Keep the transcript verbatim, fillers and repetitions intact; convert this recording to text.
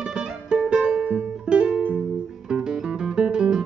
(no speech)